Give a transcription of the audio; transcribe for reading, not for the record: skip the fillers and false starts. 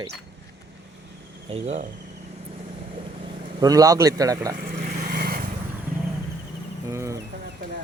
అయ్యో, రెండు లాకులు ఇస్తాడు అక్కడ.